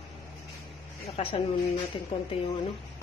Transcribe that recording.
Lakasan muna natin konti yung ano.